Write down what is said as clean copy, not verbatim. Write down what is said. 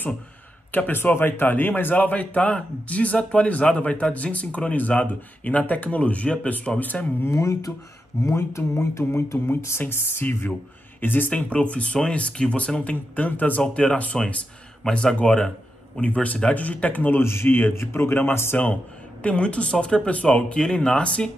Que a pessoa vai estar ali, mas ela vai estar desatualizada, vai estar desincronizada. E na tecnologia, pessoal, isso é muito, muito, muito, muito, muito sensível. Existem profissões que você não tem tantas alterações, mas agora, universidade de tecnologia, de programação, tem muito software, pessoal, que ele nasce.